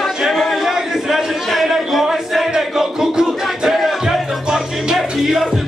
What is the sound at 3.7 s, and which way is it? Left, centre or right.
Music, centre.